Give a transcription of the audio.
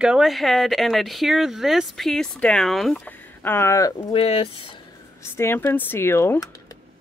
Go ahead and adhere this piece down with Stampin' Seal.